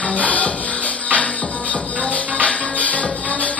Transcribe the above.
(no speech)